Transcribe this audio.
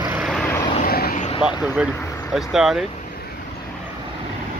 Back to where I started.